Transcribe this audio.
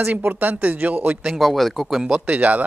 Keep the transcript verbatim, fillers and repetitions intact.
Más importantes, yo hoy tengo agua de coco embotellada.